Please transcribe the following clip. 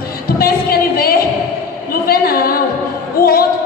Tu pensa que ele vê? Não vê não. O outro.